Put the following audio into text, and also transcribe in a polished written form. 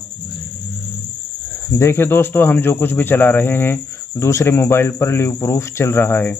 देखिए दोस्तों, हम जो कुछ भी चला रहे हैं दूसरे मोबाइल पर लाइव प्रूफ चल रहा है।